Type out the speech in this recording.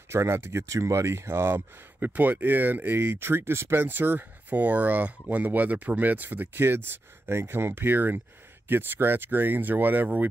Try not to get too muddy. We put in a treat dispenser for when the weather permits for the kids. They can come up here and get scratch grains or whatever we